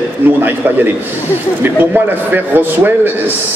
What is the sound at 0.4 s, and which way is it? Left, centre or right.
A man's voice, right.